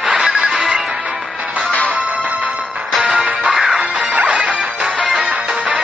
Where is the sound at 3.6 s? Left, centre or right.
Centre.